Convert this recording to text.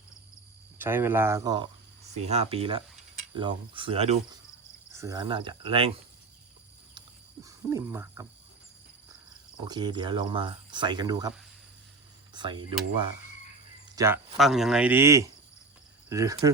ใช้เวลาก็4-5 ปีแล้ว ลองเสือดู เสือน่าจะแรง นิ่มมากครับ โอเค เดี๋ยวลองมาใส่กันดูครับ ใส่ดูว่าจะตั้งยังไงดี หรือ